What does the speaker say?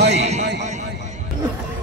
28।